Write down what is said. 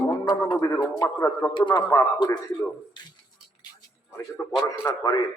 অন্যান্য নবীদের উম্মতরা যত না পাপ করেছিল, অনেকে তো পড়াশোনা করে।